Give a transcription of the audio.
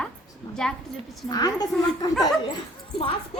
Jacket చూపించిన. అంటే.